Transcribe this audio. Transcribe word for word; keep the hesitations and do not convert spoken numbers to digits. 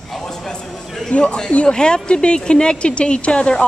You, you have to be connected to each other.